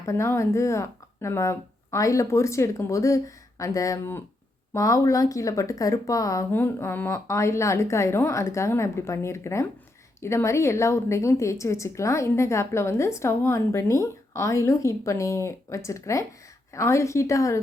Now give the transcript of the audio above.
அப்போ தான் வந்து நம்ம ஆயிலில் பொரித்து எடுக்கும்போது அந்த மாவுலாம் கீழே பட்டு கருப்பாக ஆகும், ஆயிலெலாம் அழுக்காயிரும். அதுக்காக நான் இப்படி பண்ணியிருக்கிறேன். இதை மாதிரி எல்லா உருண்டைகளையும் தேய்ச்சி வச்சுக்கலாம். இந்த கேப்பில் வந்து ஸ்டவ் ஆன் பண்ணி ஆயிலும் ஹீட் பண்ணி வச்சுருக்கிறேன். ஆயில் ஹீட்டாகிறது.